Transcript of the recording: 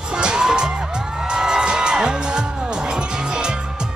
And now.